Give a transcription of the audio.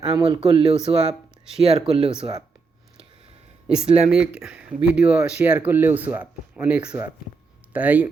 আমল করলেও সোয়াব, শেয়ার করলেও সোয়াব, Islamic video share করলেও সোয়াব, অনেক সোয়াব। তাই।